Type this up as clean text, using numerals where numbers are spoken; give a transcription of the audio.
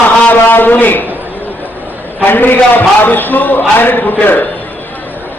మహారాజుని తండ్రిగా భావిస్తూ ఆయనకు పుట్టాడు.